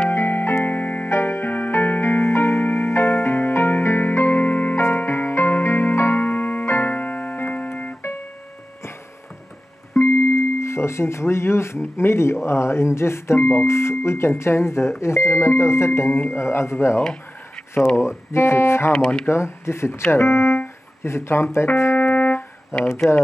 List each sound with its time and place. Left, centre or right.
0.1 s music: left
1.1 s music: left
4.7 s music: left
6.6 s keyboard: left
9.9 s a sound: left
12.4 s speech: left
18.9 s speech: centre
19.2 s speech: left
21.7 s music: left
22.1 s music: left
22.7 s a sound: left